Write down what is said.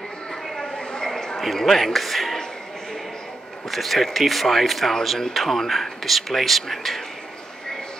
In length, with a 35,000 ton displacement.